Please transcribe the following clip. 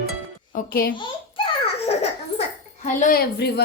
Okay, hello everyone.